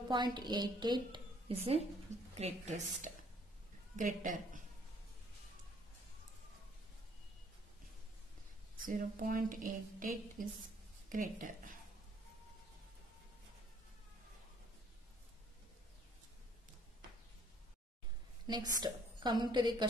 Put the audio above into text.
0.88 is a greater. 0.88 is greater. Next, coming to the